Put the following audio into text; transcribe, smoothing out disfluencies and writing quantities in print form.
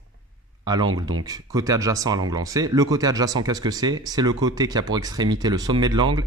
À l'angle, donc, côté adjacent à l'angle en C. Le côté adjacent, qu'est-ce que c'est? C'est le côté qui a pour extrémité le sommet de l'angle.